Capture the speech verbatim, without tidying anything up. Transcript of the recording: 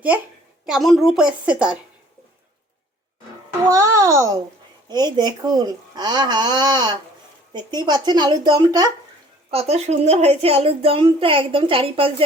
যে কেমন রূপ এসছে তার। ওয়াও, এই দেখুন, আহা, দেখতেই পাচ্ছেন আলুর দমটা কত সুন্দর হয়েছে। আলুর দমটা একদম চারিপাশ।